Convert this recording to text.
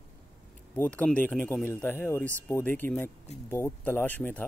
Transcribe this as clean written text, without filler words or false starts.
बहुत कम देखने को मिलता है और इस पौधे की मैं बहुत तलाश में था।